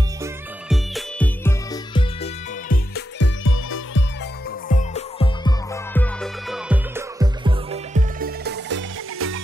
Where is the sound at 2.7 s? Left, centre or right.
Left.